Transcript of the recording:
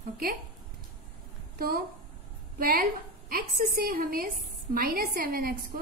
Okay, तो 12x से हमें -7x को।